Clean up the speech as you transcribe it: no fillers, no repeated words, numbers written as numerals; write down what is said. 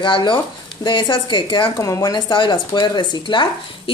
Regalo, de esas que quedan como en buen estado y las puedes reciclar. Y